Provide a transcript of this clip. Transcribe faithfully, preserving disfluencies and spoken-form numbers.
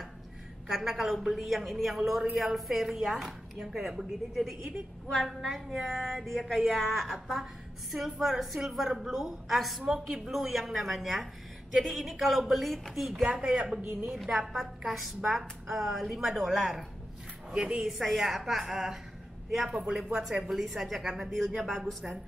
Karena kalau beli yang ini, yang L'Oreal Feria yang kayak begini, jadi ini warnanya dia kayak apa, silver silver blue, uh, smoky blue yang namanya. Jadi ini kalau beli tiga kayak begini dapat cashback uh, lima dolar. Jadi saya apa uh, ya apa boleh buat, saya beli saja karena dealnya bagus kan.